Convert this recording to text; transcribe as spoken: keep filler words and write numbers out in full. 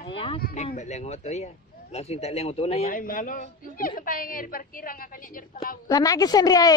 Nek balik oto ya. Langsung tak liang oto na ya. Sampai di parkiran akan jor talau. Lanaki sendiri.